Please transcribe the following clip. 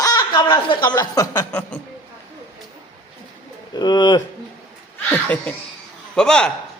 কামড়াস না, কামড়াস না। বাবা।